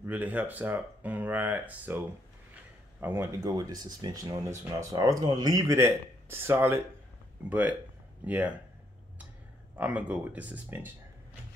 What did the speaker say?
Really helps out on rides. So I wanted to go with the suspension on this one also. I was gonna leave it at solid, but yeah, I'm gonna go with the suspension.